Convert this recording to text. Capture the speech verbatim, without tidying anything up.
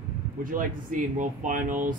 Would you like to see in World Finals?